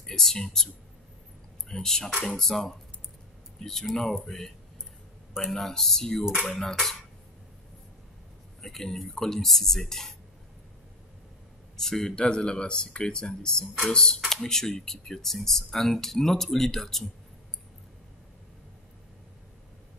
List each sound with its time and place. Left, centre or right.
0.0 s speech: centre
1.7 s speech: centre
5.3 s speech: centre
8.5 s speech: centre
11.7 s speech: centre